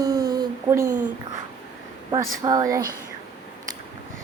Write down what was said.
অনেক অনেক মাছ পাওয়া যায়।